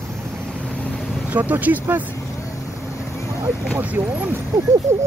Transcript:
Soto Chispas. Ay, cómo acción.